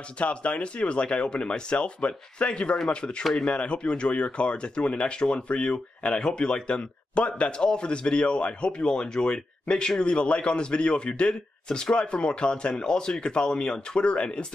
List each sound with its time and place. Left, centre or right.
0.2 s speech: left